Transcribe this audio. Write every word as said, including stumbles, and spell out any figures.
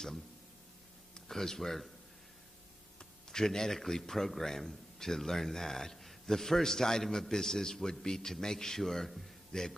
Them, because we're genetically programmed to learn that. The first item of business would be to make sure they're